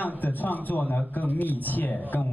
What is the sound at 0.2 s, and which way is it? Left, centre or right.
Speech, left.